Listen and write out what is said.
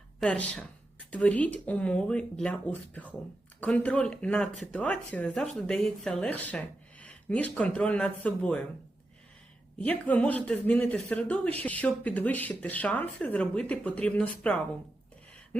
Перше. Створіть умови для успіху. Контроль над ситуацією завжди дається легше, ніж контроль над собою. Як ви можете змінити середовище, щоб підвищити шанси зробити потрібну справу?